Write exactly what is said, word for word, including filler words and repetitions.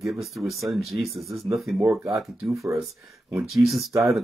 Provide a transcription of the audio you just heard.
Give us through his son Jesus. There's nothing more God can do for us. When Jesus died on the